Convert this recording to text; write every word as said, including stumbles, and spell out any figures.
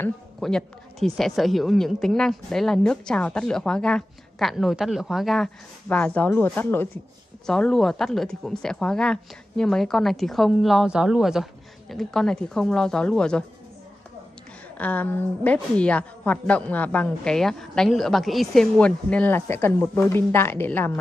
Của Nhật thì sẽ sở hữu những tính năng đấy là nước trào tắt lửa khóa ga, cạn nồi tắt lửa khóa ga và gió lùa tắt lửa thì gió lùa tắt lửa thì cũng sẽ khóa ga. Nhưng mà cái con này thì không lo gió lùa rồi. Những cái con này thì không lo gió lùa rồi. À, bếp thì à, hoạt động à, bằng cái đánh lửa bằng cái i xê nguồn nên là sẽ cần một đôi pin đại để làm.